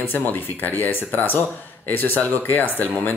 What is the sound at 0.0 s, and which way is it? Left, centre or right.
Speech, left.